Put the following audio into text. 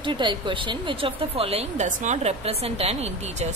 Type question, which of the following does not represent an integer?